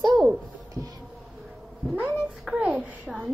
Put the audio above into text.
So, my next creation.